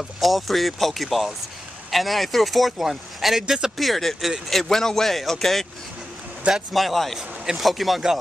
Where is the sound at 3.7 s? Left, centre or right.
Centre.